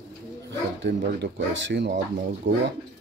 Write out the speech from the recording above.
خدين برضو كويسين وعظمة اهو جوه.